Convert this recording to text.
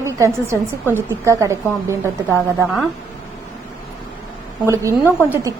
Consistency கொஞ்சம் திக்காக கிடைக்கும் அப்படின்றதுக்காக தான். உங்களுக்கு இன்னும் கொஞ்சம் திக்.